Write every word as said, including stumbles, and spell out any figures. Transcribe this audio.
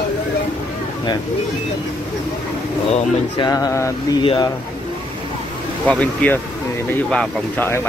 Này. Ờ, mình sẽ đi uh, qua bên kia thì mới vào cổng chợ các bạn.